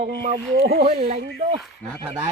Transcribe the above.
ลงมาโว้ยแรงโด นะถ้าได้